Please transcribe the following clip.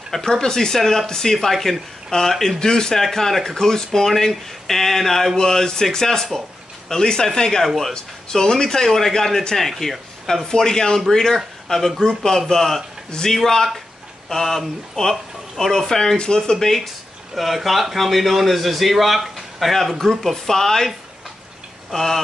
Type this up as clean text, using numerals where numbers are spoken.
I purposely set it up to see if I can induce that kind of cuckoo spawning, and I was successful. At least I think I was. So let me tell you what I got in the tank here. I have a 40-gallon breeder. I have a group of Z-Rock, Otopharynx lithobates, commonly known as a Z-Rock. I have a group of 5.